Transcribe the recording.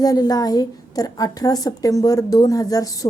झालेला आहे? तर 18 सप्टेंबर 2016.